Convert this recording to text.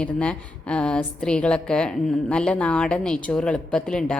സ്ത്രീകളൊക്കെ നല്ല നാടൻ നെയ്ച്ചോറ് എളുപ്പത്തിലുണ്ടാക്കും.